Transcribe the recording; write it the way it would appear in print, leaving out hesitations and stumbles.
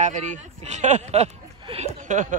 Gravity.